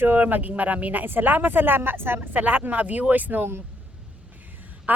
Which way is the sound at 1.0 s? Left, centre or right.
Right.